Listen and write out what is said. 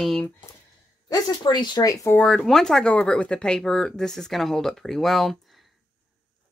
This is pretty straightforward. Once I go over it with the paper, this is going to hold up pretty well.